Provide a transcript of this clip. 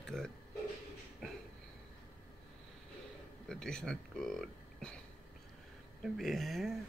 God. That is not good. Maybe.